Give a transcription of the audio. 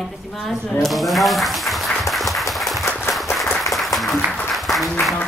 いいたします。ありがとうございます。皆さん。